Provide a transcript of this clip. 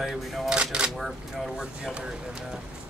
We know how each other work. We know how to work together, and.